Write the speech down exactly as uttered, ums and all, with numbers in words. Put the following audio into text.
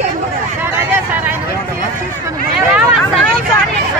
Sir అదే sir, ఆయన వచ్చి.